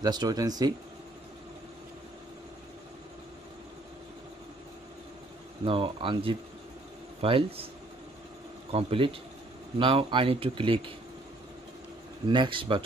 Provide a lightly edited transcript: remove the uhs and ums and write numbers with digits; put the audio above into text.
Just wait and see. Now unzip files complete. Now I need to click next button.